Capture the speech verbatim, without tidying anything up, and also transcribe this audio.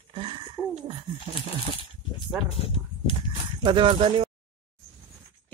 Besar. Mati Martani.